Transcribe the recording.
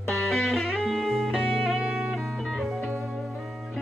(no speech)